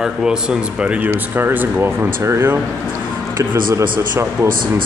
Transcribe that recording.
Mark Wilson's Better Used Cars in Guelph, Ontario. You could visit us at shopwilsons.